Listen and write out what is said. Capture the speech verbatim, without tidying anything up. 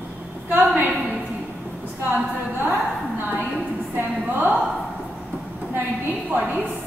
कब मेट हुई थी? उसका आंसर होगा ninth December nineteen forty.